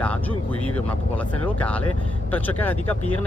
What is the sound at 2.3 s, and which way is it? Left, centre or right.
Speech, centre.